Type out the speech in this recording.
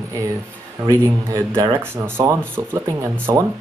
reading direction and so on, so flipping and so on.